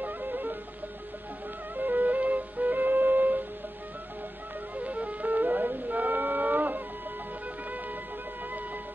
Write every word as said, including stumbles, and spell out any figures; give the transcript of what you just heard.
يا عيني. آه.